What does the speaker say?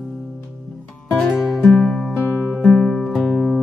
(no speech)